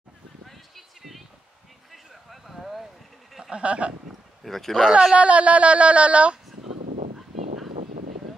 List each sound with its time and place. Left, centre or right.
0.5 s a sound: centre
3.5 s speech: right
4.4 s speech: centre
5.1 s speech: right